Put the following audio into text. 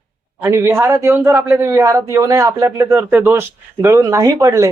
आणि विहारात येऊन जर आपले ते विहारात येऊनही आपल्यातले जर ते दोष गळून नाही पडले.